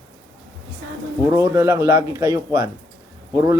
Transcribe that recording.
Puro na lang lagi kayo kwan. Puro.